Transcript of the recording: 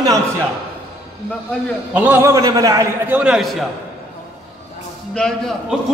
ناوم چییە؟ الله أكبر يا ملا علي. ئەدی ئەو ناوی چییە؟ دایدا.